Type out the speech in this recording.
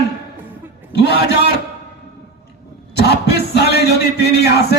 2026 সালে যদি তিনি আসেন।